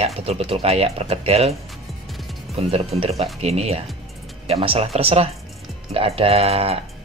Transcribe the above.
Betul-betul kayak perkedel, bunter-bunter begini ya, nggak masalah, terserah, nggak ada.